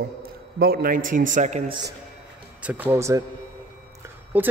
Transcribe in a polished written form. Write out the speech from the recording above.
About 19 seconds to close it. We'll